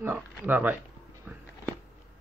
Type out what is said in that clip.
No, dawaj.